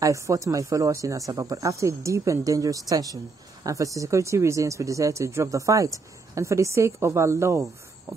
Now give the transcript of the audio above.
I fought my followers in Asaba, but after a deep and dangerous tension, and for security reasons, we decided to drop the fight. And for the sake of our love of